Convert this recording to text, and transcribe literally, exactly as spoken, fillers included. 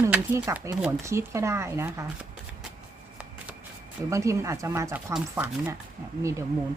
หนึ่งที่กลับไปหวนคิดก็ได้นะคะ หรือบางทีมันอาจจะมาจากความฝันน่ะมี The Moon.